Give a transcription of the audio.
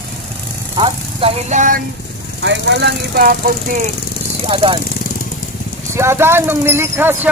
At dahilan ay walang iba kundi si Adan. Si Adan, nung nilikha siya